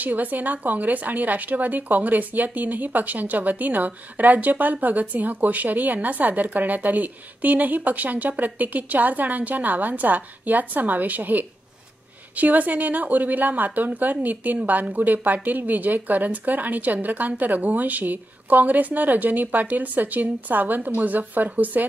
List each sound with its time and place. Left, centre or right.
0.0 s a woman's voice: right